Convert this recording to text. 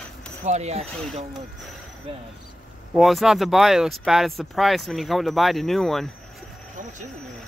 This body actually don't look bad. Well, it's not the body that looks bad, it's the price when you go to buy the new one. How much is a new one?